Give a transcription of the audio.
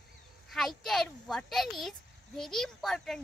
High tide water is very important.